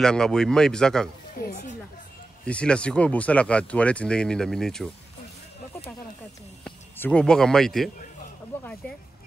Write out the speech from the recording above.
Elanga boye, mai eza kaka esila. Sikoyo bosalaka toilette ndenge nini na minute oyo? Sikoyo obwaka mai te?